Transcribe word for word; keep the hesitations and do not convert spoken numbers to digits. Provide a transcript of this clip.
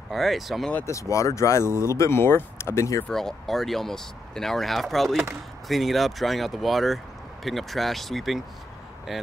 All right, so I'm gonna let this water dry a little bit more. I've been here for already almost an hour and a half probably, cleaning it up, drying out the water, picking up trash, sweeping. And